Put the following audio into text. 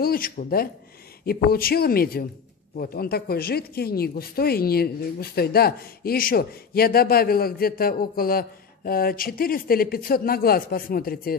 Бутылочку, да, и получила медиум. Вот, он такой жидкий, не густой и не густой. Да, и еще я добавила где-то около 400 или 500 на глаз, посмотрите.